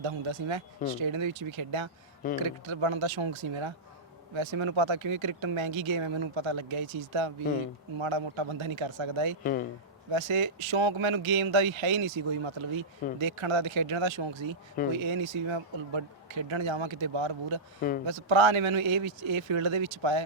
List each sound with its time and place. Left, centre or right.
0.0 s speech: right
9.4 s speech: centre
10.1 s speech: right